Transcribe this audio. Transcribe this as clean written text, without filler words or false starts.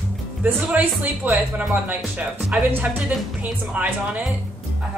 This is what I sleep with when I'm on night shift. I've been tempted to paint some eyes on it. I